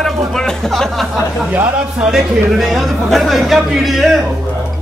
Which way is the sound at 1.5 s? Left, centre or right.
Right.